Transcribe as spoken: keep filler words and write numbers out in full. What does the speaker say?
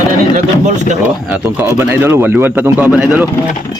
Ani Dragon Balls Oh, atong kauban idol, waluwad pa tong kauban idol. Oh.